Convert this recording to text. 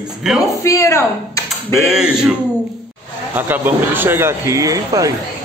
Viu? Confiram! Beijo! Acabamos de chegar aqui, hein, pai?